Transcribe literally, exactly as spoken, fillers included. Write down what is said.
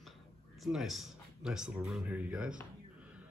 It's a nice, nice little room here, you guys.